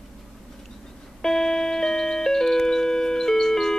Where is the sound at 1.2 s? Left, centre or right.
Centre.